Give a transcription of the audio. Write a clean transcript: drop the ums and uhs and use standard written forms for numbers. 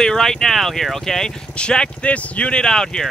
Right now here, okay? Check this unit out here.